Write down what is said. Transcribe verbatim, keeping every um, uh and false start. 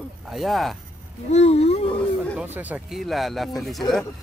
Allá. Entonces aquí la, la felicidad.